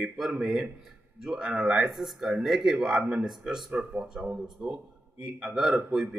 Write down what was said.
Paper में जो analysis करने के बाद मैं निष्कर्ष पर पहुंचा हूं दोस्तों कि अगर कोई।